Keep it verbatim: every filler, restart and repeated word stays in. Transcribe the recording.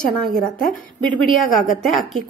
ಚೆನ್ನಾಗಿರತ್ತೆ, ಬಿಡಿಬಿಡಿಯಾಗತ್ತೆ ಅಕ್ಕಿ.